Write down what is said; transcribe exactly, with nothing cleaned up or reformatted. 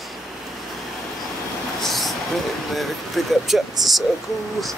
American pickup trucks are so cool.